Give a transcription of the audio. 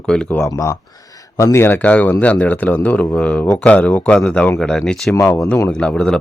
கோயிலுக்கு வாம்மா, வந்து எனக்காக வந்து அந்த இடத்துல வந்து ஒரு உட்காந்து தவம் கடை, நிச்சயமாக வந்து உனக்கு நான் விடுதலை.